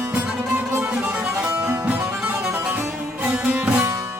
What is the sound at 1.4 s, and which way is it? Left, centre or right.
Music, right.